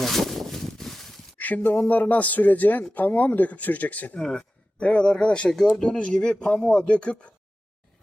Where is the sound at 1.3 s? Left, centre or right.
Centre.